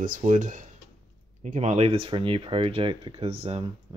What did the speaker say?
This wood. I think I might leave this for a new project because I